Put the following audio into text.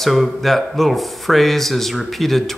So that little phrase is repeated.